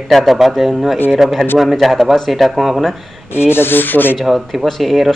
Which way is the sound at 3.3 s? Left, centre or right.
Left.